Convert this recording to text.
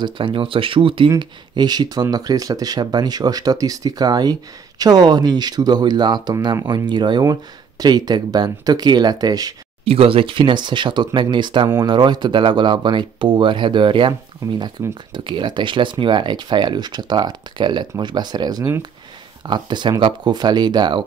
58-as shooting, és itt vannak részletesebben is a statisztikái. Csavarni is tud, ahogy látom, nem annyira jól. Traitekben tökéletes. Igaz, egy finesse shotot megnéztem volna rajta, de legalább van egy power headerje, ami nekünk tökéletes lesz, mivel egy fejelős csatárt kellett most beszereznünk. Átteszem Gakpo felé, de a